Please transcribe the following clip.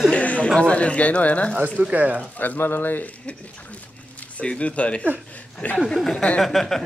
مثلا از گینو نه؟ از تو که؟ از ما لالای 32 تاریخ.